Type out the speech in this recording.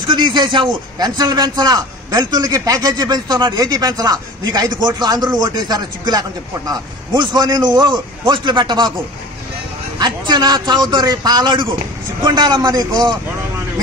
ఇసుక తీసేశావు, పెన్షన్లు పెంచలా, దళితులకి ప్యాకేజీ పెంచుతున్నాడు, ఏది పెంచలా. నీకు 5 కోట్లు ఆంధ్రులు ఓటేశారు, సిగ్గు లేకుండా చెప్పుకుంటున్నా. మూసుకొని నువ్వు పోస్టులు పెట్టబాకు. అర్చన చౌదరి పాలడుగు, సిగ్గుండాలమ్మా నీకు.